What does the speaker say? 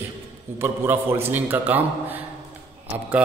ऊपर पूरा fall ceiling का काम आपका।